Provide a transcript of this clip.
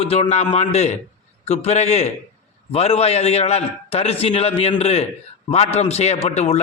1ஆம் ஆண்டுக்கு பிறகு வருவாய் அதிகாரிகளால் தரிசு நிலம் என்று மாற்றம் செய்யப்பட்டு உள்ளது.